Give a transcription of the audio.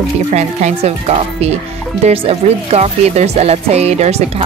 Different kinds of coffee. There's a brewed coffee, there's a latte, there's a